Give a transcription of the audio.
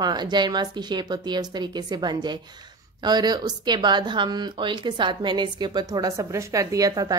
जायनमाज़ की शेप होती है उस तरीके से बन जाए। और उसके बाद हम ऑयल के साथ मैंने इसके ऊपर थोड़ा सा ब्रश कर दिया था।